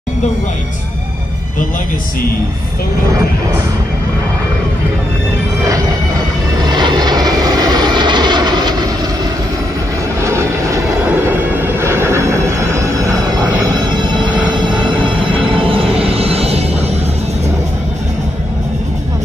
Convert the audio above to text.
The right, the Legacy Photo Pass.